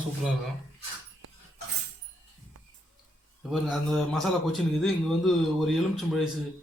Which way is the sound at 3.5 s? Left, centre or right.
Centre.